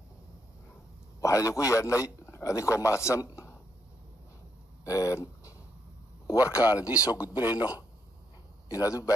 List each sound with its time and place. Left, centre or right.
1.2 s a man's voice: left
4.8 s a sound: left
6.3 s speech: right
8.6 s a man's voice: left